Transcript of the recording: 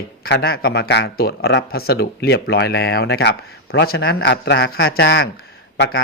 คณะกรรมการตรวจรับพัสดุเรียบร้อยแล้วนะครับ เพราะฉะนั้นอัตราค่าจ้างประกัน